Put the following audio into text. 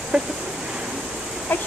I